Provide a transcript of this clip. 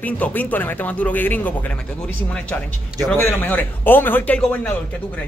Pinto le mete más duro que Gringo porque le metió durísimo en el challenge. Yo creo que de los mejores. O mejor que el gobernador, ¿qué tú crees?